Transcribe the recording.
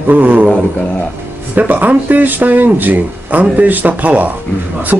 あるから。やっぱ安定したエンジン、安定したパワー、そ